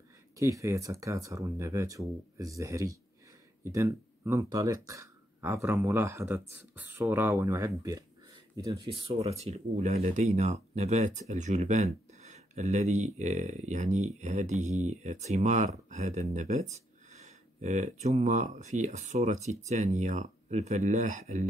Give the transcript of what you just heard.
كيف يتكاثر النبات الزهري؟ إذن ننطلق عبر ملاحظة الصورة ونعبر. إذن في الصورة الأولى لدينا نبات الجلبان الذي يعني هذه ثمار هذا النبات. ثم في الصورة الثانية الفلاح.